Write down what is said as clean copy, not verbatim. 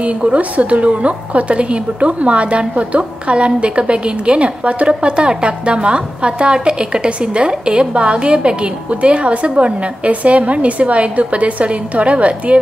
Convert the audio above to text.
ඉඟුරු, සුදු ලූණු, කොතල හිඹුටු, මාදන් පොතු කලන් දෙක බැගින් ගෙන වතුර පත 8ක් දමා පත 8 එකට සිඳ එය භාගය බැගින් උදේ හවස බොන්න. එසේම නිසි වෛද්‍ය උපදෙස් වලින් තොරව දිය.